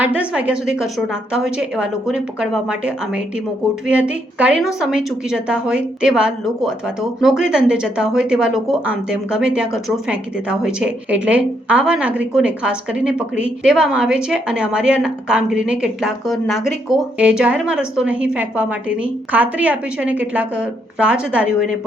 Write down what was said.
8-10 વાગ્યા સુધી કચરો નાખતા હોય છે, એવા લોકોને પકડવા માટે અમે ટીમો ગોઠવી હતી. ગાડીનો સમય ચૂકી જતા હોય તેવા લોકો અથવા તો નોકરી ધંધે જતા હોય તેવા લોકો આમ તેમ ગમે ત્યાં કચરો ફેંકી દેતા હોય છે, એટલે આવા નાગરિકોને ખાસ કરીને પકડી દેવામાં આવે છે. અને અમારી આ કામગીરીને કેટલાક નાગરિકો એ જાહેરમાં રસ્તો નહીં ફેંકવા માટેની ખાતરી આપી છે અને કેટલાક રાજદારીઓને.